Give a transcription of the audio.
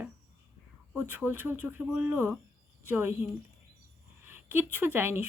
ও ছলছল চোখে বলল, জয় হিন্দ। কিচ্ছু যায়নি।